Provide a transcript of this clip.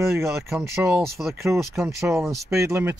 You've got the controls for the cruise control and speed limiter.